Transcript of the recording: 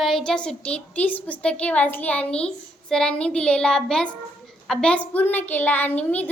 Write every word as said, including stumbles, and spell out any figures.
दिवाळीच्या सुट्टीत तीस पुस्तके वाचली आणि सरांनी दिलेला अभ्यास अभ्यास पूर्ण केला आणि मी.